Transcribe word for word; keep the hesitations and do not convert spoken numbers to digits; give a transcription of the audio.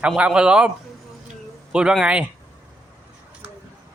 ทำความเคารพ พูดว่าไง